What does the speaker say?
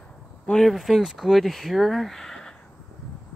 But everything's good here.